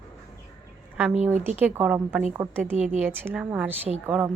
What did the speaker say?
আমি ওইদিকে গরম পানি করতে দিয়ে দিয়েছিলাম, আর সেই গরম